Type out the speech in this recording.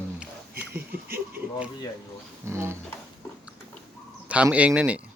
รอพี่ใหญ่อยู่ ทำเองนะนี่